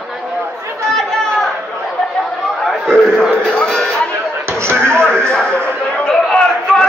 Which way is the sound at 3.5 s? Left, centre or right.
Centre.